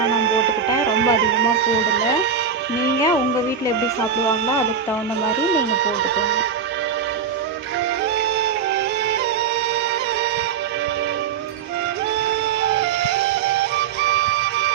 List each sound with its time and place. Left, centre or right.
0.1 s music: right
5.5 s speech: right
12.6 s music: right